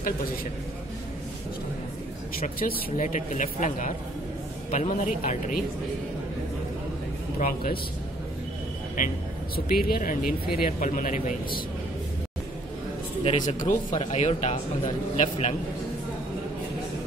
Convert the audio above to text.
Position. Structures related to left lung are pulmonary artery, bronchus, and superior and inferior pulmonary veins. There is a groove for aorta on the left lung.